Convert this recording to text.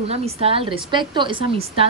Una amistad al respecto, esa amistad.